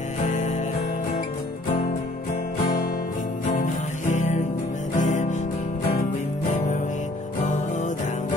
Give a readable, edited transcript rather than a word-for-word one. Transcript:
Remember my hair, you were there. Remember it all down.